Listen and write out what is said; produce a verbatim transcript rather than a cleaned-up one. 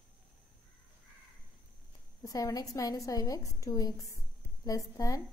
Seven x minus five x two x less than.